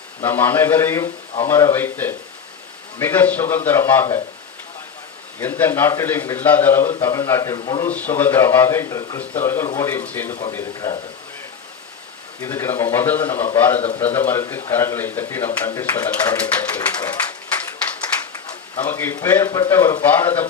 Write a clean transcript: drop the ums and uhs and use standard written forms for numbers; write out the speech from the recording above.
நம் அனைவரையும் அமர வைத்து மிக சுதந்திரமாக, எந்த நாட்டிலும் இல்லாத அளவு தமிழ்நாட்டில் முழு சுதந்திரமாக இன்று கிறிஸ்தவர்கள் ஊழியம் செய்து கொண்டிருக்கிறார்கள். இதுக்கு நம்ம முதல்ல நம்ம பாரத பிரதமருக்கு கரங்களை தட்டி நம் நன்றி சொல்ல கடமைப்பட்டிருக்கிறோம். நமக்கு இப்பேற்பட்ட ஒரு பாரத